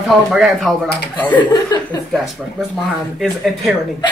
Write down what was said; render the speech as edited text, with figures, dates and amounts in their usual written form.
Told him, I can't told her that. It's desperate. Mr. Mohan is a tyranny.